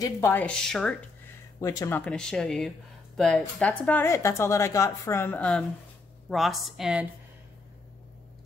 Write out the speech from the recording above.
Did buy a shirt, which I'm not going to show you, but that's about it. That's all that I got from Ross and